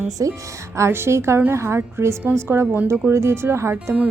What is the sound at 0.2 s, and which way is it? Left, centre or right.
Speech, right.